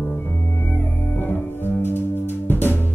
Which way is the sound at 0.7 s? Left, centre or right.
Left.